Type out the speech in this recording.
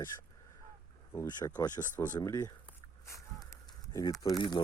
Лучше качество землі. І відповідно.